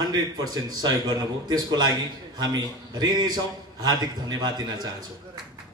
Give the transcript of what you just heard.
100% सहयोग गर्नुभयो। त्यसको लागि हामी ऋणी छौँ। हार्दिक धन्यवाद दिन चाहन्छु।